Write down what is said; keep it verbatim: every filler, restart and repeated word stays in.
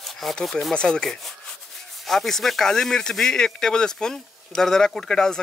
हाथों पे मसल के। आप इसमें काली मिर्च भी एक टेबल स्पून दरदरा कूट के डाल सकते।